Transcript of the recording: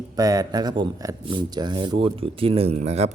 8 นะครับผมแอดมินจะให้รูดอยู่ที่ 1 นะครับ